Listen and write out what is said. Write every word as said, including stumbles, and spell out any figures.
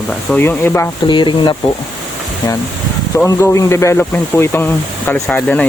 So yung iba clearing na po. Yan. So ongoing development po itong kalsada na.